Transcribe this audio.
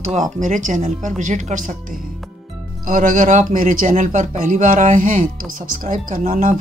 तो आप मेरे चैनल पर विजिट कर सकते हैं। और अगर आप मेरे चैनल पर पहली बार आए हैं तो सब्सक्राइब करना ना।